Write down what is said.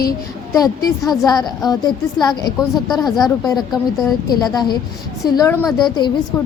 33,69,000 रुपये रक्कम वितरित केल्यात आहे. सिल्लोडमध्ये 23 कोटी.